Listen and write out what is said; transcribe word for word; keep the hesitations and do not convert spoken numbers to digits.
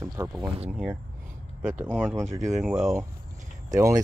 Some purple ones in here, but the orange ones are doing well. The only